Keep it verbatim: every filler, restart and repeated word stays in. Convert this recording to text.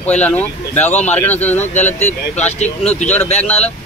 पयला न्हू, बेळगांव मार्केट आसा न्हू, जाल्यार ते प्लास्टीक न्हू, तुजे कडेन बॅग ना जाल्यार.